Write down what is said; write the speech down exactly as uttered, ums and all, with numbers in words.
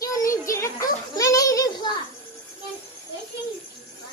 क्यों नीचे रखो, मैं नहीं रखूंगा।